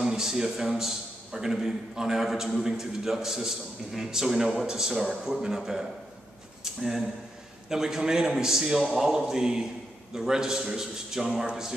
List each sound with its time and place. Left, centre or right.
0.0 s a man's voice: centre